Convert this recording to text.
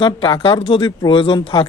আপনার টাকার যদি প্রয়োজন থাকে।